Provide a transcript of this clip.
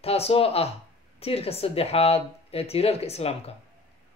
Taasoo ah tiirka saddexaad ee tiirarka Islaamka.